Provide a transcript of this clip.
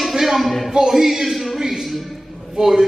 Him, for he is the reason for your